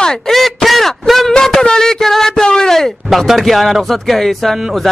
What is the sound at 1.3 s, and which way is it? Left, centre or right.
A man's voice, centre.